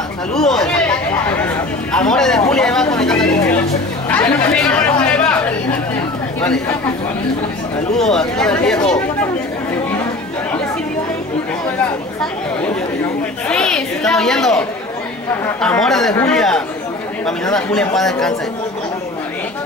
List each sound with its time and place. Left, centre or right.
0.3 s chatter: centre
7.9 s a woman's voice: centre
8.7 s speech: centre
13.5 s a woman's voice: centre